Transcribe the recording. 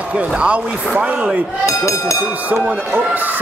Are we finally going to see someone upset?